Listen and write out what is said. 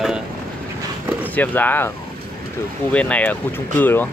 Xem giá ở thử khu bên này là khu chung cư đúng không?